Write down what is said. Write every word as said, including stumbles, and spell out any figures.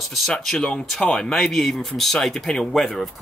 For such a long time, maybe even from, say, depending on weather, of course.